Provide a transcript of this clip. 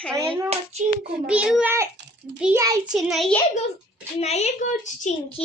Na jednym odcinku mamy. Wbijajcie na jego odcinki.